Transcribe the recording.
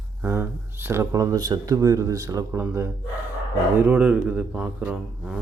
சில குழந்த செத்து போயிடுது, சில குழந்த உயிரோடு இருக்குது பார்க்குறோம்.